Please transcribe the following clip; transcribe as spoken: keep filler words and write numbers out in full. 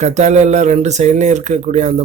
கத்தாழையில் ரெண்டு சைட்லேயும் இருக்கக்கூடிய அந்த.